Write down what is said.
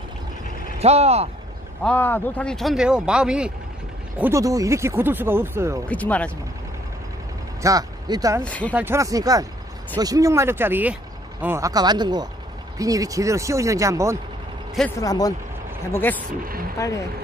자, 아, 노타리 쳤는데요. 마음이 고도도 이렇게 고들 수가 없어요. 거짓말하지 마. 자, 일단 노타리 쳐놨으니까 저 16마력짜리 아까 만든 거 비닐이 제대로 씌워지는지 한번 테스트를 한번 해보겠습니다. 빨리 해.